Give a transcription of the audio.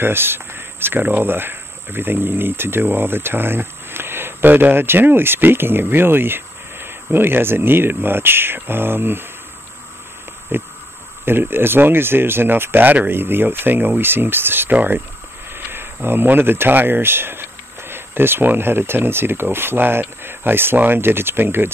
Because it's got everything you need to do all the time. But generally speaking, it really, really hasn't needed much. As long as there's enough battery, the thing always seems to start. One of the tires, this one had a tendency to go flat. I slimed it. It's been good.